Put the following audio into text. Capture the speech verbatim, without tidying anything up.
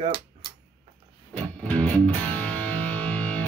Up.